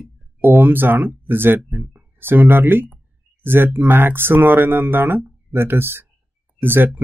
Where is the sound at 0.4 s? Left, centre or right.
Right.